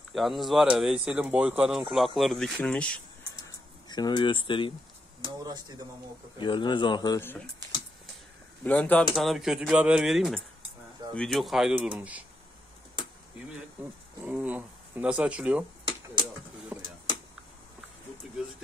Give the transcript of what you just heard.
Yalnız var ya, Veysel'in Boykan'ın kulakları dikilmiş. Şunu bir göstereyim. Ne uğraştıydım ama o köpeğin. Gördünüz mü arkadaşlar? Bülent abi, sana bir kötü bir haber vereyim mi? Video kaydı durmuş. Yemin et. Nasıl açılıyor? Ya söyleme ya. Mutlu gözlük.